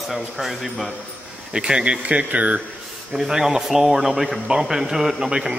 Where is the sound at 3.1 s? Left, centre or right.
Centre.